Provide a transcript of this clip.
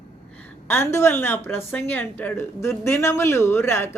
అందువలన ప్రసంగి అంటాడు, దుర్దినములు రాక.